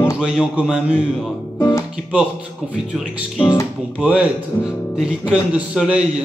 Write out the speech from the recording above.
Rougeoyant comme un mur, qui porte, confiture exquise, bon poète, des lichens de soleil.